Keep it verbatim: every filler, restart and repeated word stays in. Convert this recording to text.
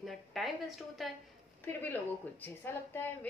इतना time waste होता है, फिर भी लोगों को जैसा लगता है।